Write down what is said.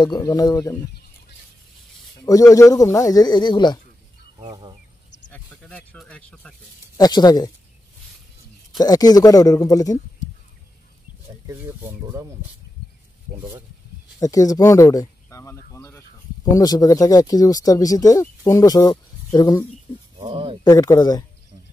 গণা যাবে কেমনে? ওই যে ওরকম না, এই যে এগুলা। হ্যাঁ হ্যাঁ, এক প্যাকেটে 100 থাকে। 100 থাকে। তো এক কেজি কয়টা ওঠে এরকম পলিথিন? এক কেজি 15টা মনে হয়, 15 প্যাকেট। এক কেজি 15টা ওঠে। তার মানে 1500। 1500 প্যাকেট থাকে। এক কেজি উস্তার বিচিতে 1500 এরকম প্যাকেট করা যায়।